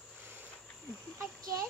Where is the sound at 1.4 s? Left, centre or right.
Right.